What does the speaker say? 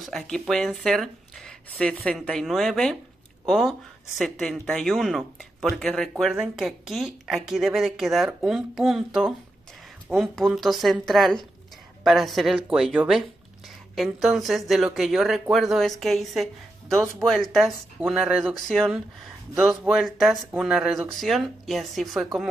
Aquí pueden ser 69 o 71, porque recuerden que aquí debe de quedar un punto central para hacer el cuello V. Entonces, de lo que yo recuerdo es que hice dos vueltas, una reducción, dos vueltas, una reducción, y así fue como